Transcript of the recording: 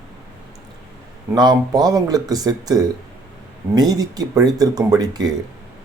நாம் பாவங்களுக்கு செத்து நீதிக்கு பிழைத்திருக்கும்படிக்கு.